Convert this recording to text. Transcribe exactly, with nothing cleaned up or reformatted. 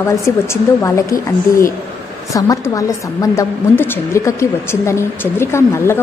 కావాల్సి వచ్చిందో వాళ్ళకి అంది. సమర్థ్ వాళ్ళ సంబంధం ముందు చంద్రికకి వచ్చిందని, చంద్రిక నల్లగా.